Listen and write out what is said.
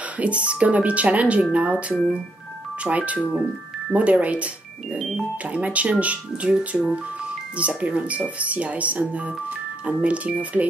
It's gonna be challenging now to try to moderate the climate change due to disappearance of sea ice and melting of glaciers.